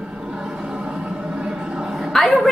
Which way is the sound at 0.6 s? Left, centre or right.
Centre.